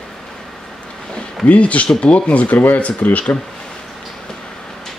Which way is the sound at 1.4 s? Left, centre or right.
Left.